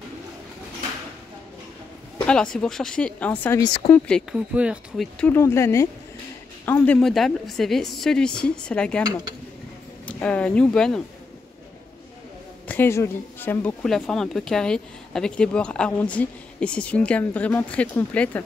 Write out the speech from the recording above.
Alors, si vous recherchez un service complet que vous pouvez retrouver tout le long de l'année, indémodable, vous savez, celui-ci, c'est la gamme Newbon. Très jolie. J'aime beaucoup la forme un peu carrée avec les bords arrondis. Et c'est une gamme vraiment très complète.